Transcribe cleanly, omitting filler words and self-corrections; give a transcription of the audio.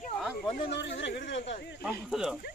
ಬಂದ ನೋಡಿ, ಇವ್ರೆ ಹಿಡಿದ್ರಿ ಅಂತ. ಹೌದು.